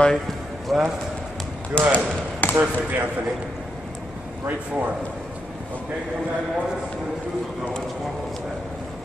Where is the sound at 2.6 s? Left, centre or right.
Right.